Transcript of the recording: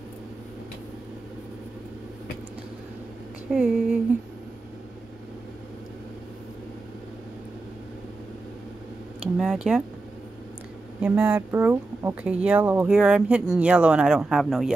Okay. You mad yet? You mad, bro? Okay, yellow here. I'm hitting yellow and I don't have no yellow.